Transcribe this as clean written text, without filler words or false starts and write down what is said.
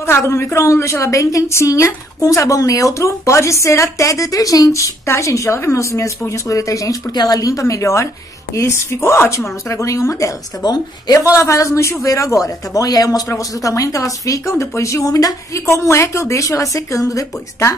Colocar água no micro-ondas, deixa ela bem quentinha, com sabão neutro, pode ser até detergente, tá, gente? Já lavei minhas esponjinhas com detergente, porque ela limpa melhor. E isso ficou ótimo, não estragou nenhuma delas, tá bom? Eu vou lavar elas no chuveiro agora, tá bom? E aí eu mostro pra vocês o tamanho que elas ficam depois de úmida e como é que eu deixo elas secando depois, tá?